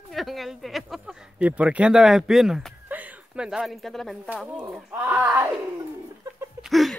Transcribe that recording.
En el dedo. ¿Y por qué andabas espina? Me andaba limpiando la mentada uña. ¡Ay!